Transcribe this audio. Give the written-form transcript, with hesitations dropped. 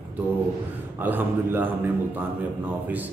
तो अल्हम्दुलिल्लाह हमने मुल्तान में अपना ऑफिस।